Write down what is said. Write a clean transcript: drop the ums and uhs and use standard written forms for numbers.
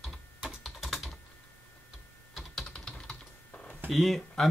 Y